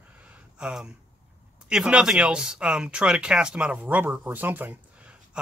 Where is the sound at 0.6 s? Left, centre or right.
Centre.